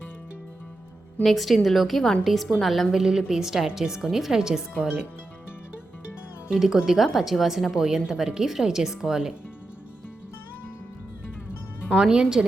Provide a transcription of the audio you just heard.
Next ఇందులోకి 1 tea spoon అల్లం వెల్లుల్లి పేస్ట్ యాడ్ చేసుకొని ఫ్రై చేసుకోవాలి. ఇది కొద్దిగా పచ్చివాసన పోయేంత వరకు ఫ్రై చేసుకోవాలి. ఆనియన్.